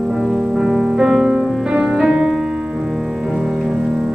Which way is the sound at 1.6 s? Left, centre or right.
Right.